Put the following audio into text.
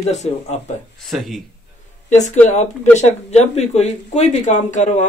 इधर से अप है। सही। इसको आप बेशक जब भी कोई भी काम करो।